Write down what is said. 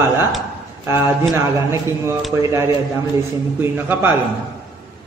ඔයාලා දිනා ගන්න කිංව කොහෙට හරි ඇද්දාම ලේසියෙන්ම ක්වීන්ව කපාගෙන.